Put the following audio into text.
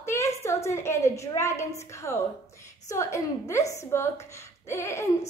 Thea Stilton and the Dragon's Code. So in this book,